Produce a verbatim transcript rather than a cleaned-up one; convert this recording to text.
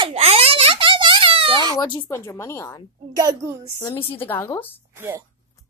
John, what'd you spend your money on? Goggles. Let me see the goggles. Yeah.